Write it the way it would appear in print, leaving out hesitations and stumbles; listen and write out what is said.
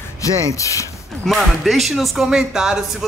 Gente, mano, deixe nos comentários se